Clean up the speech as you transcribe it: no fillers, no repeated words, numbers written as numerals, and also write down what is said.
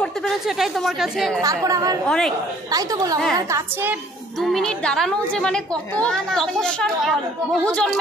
করতে পেরেছো, এটাই তোমার কাছে তারপর আবার অনেক। তাই তো বললাম, ওনার কাছে 2 মিনিট দাঁড়ানো যে মানে কত তপস্যার ফল, বহু জন্মের।